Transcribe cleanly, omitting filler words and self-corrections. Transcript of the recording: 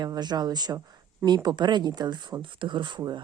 Я вважала, що мій попередній телефон фотографує.